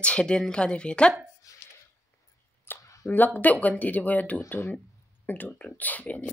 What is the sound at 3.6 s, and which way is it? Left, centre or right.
A woman's voice, left.